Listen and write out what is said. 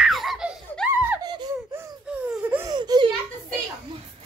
You have to see them.